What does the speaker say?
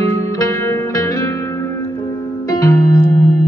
(no speech)